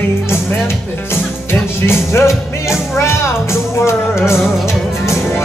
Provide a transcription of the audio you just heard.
To Memphis, then she took me around the world.